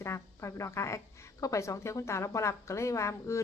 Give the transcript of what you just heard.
นะ พ่อแม่พี่น้องคะ แอดโทรไปสองเทื่อคุณตาลาวบ่รับ ก็เลยว่ามื้ออื่